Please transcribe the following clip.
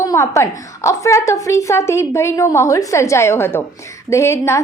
પણ અફરાતફરી સાથે ભયનો માહોલ સર્જાયો હતો. દહેજના.